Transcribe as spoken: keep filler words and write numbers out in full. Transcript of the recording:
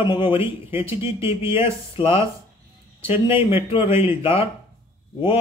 முகவரி H T T P S slash Chennai metro rail dot O.